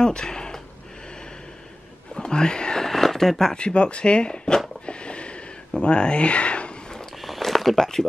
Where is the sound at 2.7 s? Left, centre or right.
Centre.